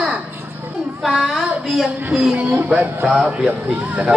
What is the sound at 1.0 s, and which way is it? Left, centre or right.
A child's voice, centre.